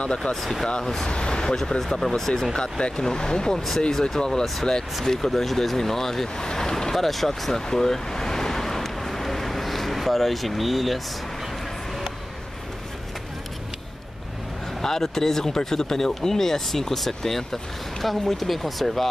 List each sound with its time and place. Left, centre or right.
0.0 s speech: left
0.3 s speech: centre
0.7 s speech: centre
1.7 s speech: centre
2.5 s speech: left; by 11.0 s centre
14.8 s speech: centre